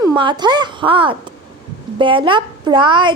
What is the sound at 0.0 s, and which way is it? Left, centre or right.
A woman's voice, centre.